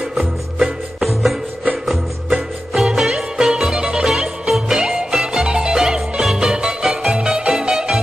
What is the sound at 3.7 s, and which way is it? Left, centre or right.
Music, right.